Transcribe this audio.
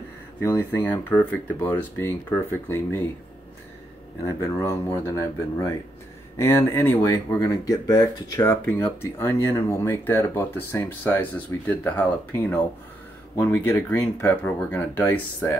The only thing I'm perfect about is being perfectly me. And I've been wrong more than I've been right. And anyway, we're going to get back to chopping up the onion, and we'll make that about the same size as we did the jalapeno. When we get a green pepper, we're going to dice that.